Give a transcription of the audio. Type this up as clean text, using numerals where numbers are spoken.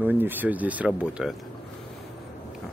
Но не все здесь работает.